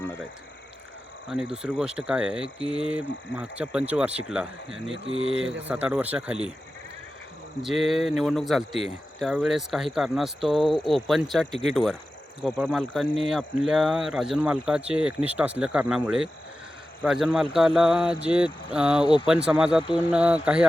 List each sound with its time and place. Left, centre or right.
1.6 s speech: centre
7.6 s speech: centre
19.0 s speech: left
19.3 s speech: centre